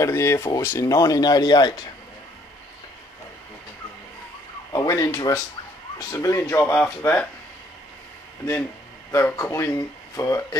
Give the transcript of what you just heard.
Out of the Air Force in 1988. I went into a civilian job after that, and then they were calling for